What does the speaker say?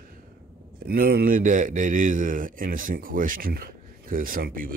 Normally that is an innocent question, because some people